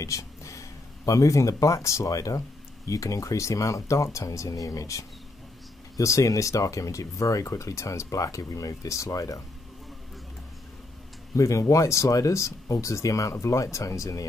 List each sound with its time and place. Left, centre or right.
0.0 s speech: left
11.3 s speech: left